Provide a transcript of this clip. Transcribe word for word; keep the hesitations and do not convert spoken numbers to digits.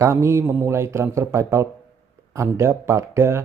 Kami memulai transfer PayPal Anda pada.